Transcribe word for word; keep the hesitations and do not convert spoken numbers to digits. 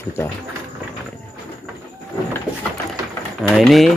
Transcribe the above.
Juta. Nah, ini.